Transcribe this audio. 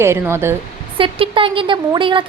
ആയിരുന്നു അത്. സെപ്റ്റിക് ടാങ്കിന്റെ മൂടിയിളക്കി.